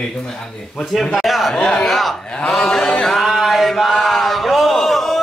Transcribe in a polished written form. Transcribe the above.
Chúng mày ăn đi. Một chiếc tay. 1, 2, 3, vô.